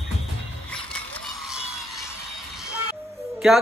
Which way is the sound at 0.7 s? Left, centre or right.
Centre.